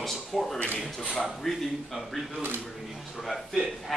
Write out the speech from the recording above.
Support where we need it, to provide breathability where we need it, to provide fit.